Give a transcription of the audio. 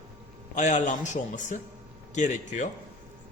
ayarlanmış olması gerekiyor.